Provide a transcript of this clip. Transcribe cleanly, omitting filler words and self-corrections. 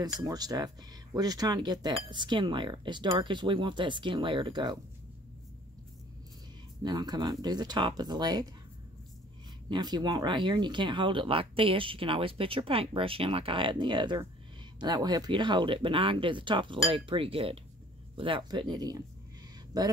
Some more stuff. We're just trying to get that skin layer as dark as we want that skin layer to go. And then I'll come up and do the top of the leg. Now if you want right here and you can't hold it like this, you can always put your paintbrush in like I had in the other. And that will help you to hold it. But now I can do the top of the leg pretty good without putting it in. But